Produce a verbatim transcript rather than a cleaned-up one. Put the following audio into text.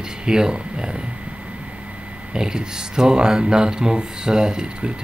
Heal، يعني make it still and not move so that it could.